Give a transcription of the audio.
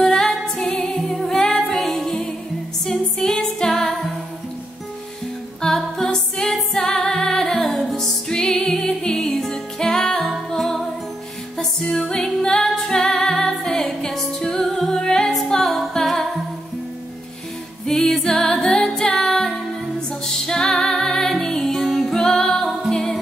A tear every year since he's died. Opposite side of the street, he's a cowboy, lassoing the traffic as tourists walk by. These are the diamonds, all shiny and broken.